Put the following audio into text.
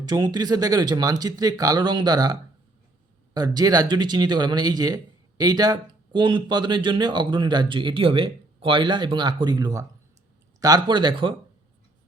34-এর দাগে রয়েছে মানচিত্রে কালো রং দ্বারা যে রাজ্যটি চিহ্নিত করে, মানে এই যে এইটা কোন উৎপাদনের জন্য অগ্রণী রাজ্য, এটি হবে কয়লা এবং আকরিক লোহা। তারপরে দেখো।